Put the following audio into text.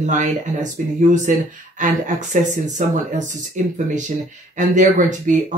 Line and has been using and accessing someone else's information, and they're going to be